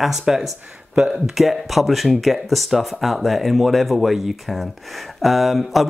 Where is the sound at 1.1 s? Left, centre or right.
Centre.